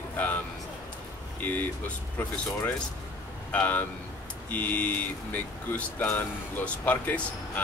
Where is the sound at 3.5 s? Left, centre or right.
Centre.